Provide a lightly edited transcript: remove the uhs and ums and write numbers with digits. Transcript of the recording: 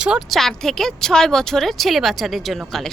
4 থেকে 6 বছরের ছেলে বাচ্চাদের জন্য কালেকশন।